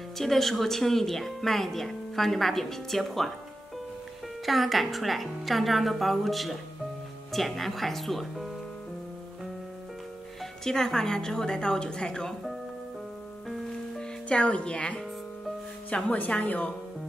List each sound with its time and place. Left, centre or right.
0.2 s speech: centre
4.5 s speech: centre
10.6 s a woman's voice: centre
13.9 s speech: left